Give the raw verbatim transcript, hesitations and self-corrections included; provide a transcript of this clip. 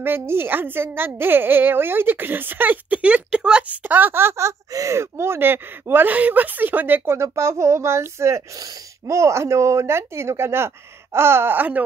めに安全なんで、えー、泳いでくださいって言ってました。もうね、笑いますよね、このパフォーマンス。もう、あの、なんていうのかな。あ、あの、